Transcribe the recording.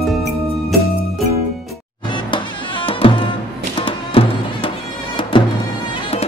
(no speech)